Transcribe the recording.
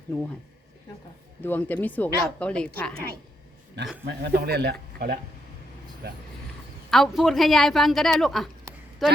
หนูให้ ดวงจะมีโชคลาภก็เลขพระให้ นะไม่ต้องเล่นแล้วพอแล้ว เอาพูดให้ยายฟังก็ได้ลูกอ่ะ